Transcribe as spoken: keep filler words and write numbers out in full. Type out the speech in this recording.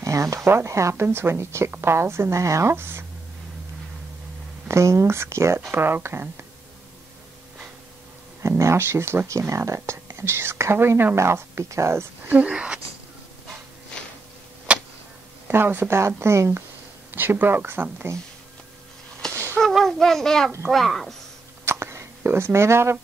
And what happens when you kick balls in the house? Things get broken. And now she's looking at it, and she's covering her mouth because that was a bad thing. She broke something. What was that made of glass? It was made out of